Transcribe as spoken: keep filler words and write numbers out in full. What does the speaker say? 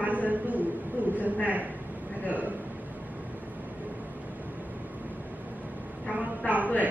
发生路路声带那个强风道对。